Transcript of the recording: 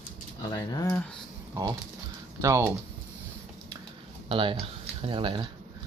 อะไรนะ อ๋อ เจ้า อะไรอะเขาเรียกอะไรนะ